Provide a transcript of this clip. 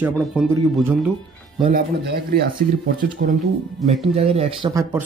ଆପଣ ଫୋନ୍ କରିକି ବୁଝନ୍ତୁ, ନହେଲେ ଆପଣ ଦୟାକରି ଆସିକିରି ପରଚେଜ୍ କରନ୍ତୁ। Making ଚାର୍ଜରେ extra 5%